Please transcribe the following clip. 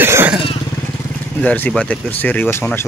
जाहिर सी बात है फिर से रिवर्स होना शुरू।